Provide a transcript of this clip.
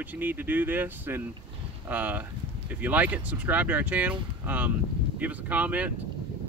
What you need to do this, and if you like it, subscribe to our channel, give us a comment.